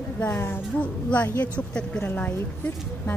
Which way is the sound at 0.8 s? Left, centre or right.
Left.